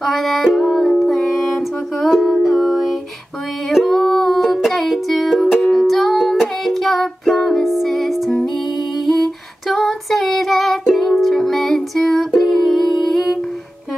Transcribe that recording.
Or that all our plans will go the way we hope they do. Don't make your promises to me. Don't say that things were meant to be.